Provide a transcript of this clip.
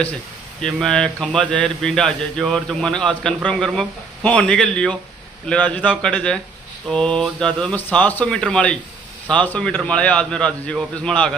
कि मैं खंबा जाए भिंडा आ जाए और जो मैंने आज कन्फर्म कर मैं फोन निकल लियो राजू साहब कड़े जाए तो ज़्यादा मैं 700 मीटर माले, 700 मीटर माले आज मैं राजू जी का ऑफिस में आ गया।